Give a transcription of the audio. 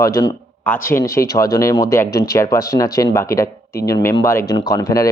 ছজন আছেন, সেই ছজনের মধ্যে একজন চেয়ারপারসন আছেন, বাকিটা তিনজন মেম্বার, একজন কনভেনার।